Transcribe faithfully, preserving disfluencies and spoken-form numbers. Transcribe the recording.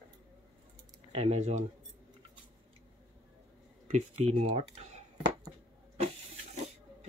Amazon fifteen watt.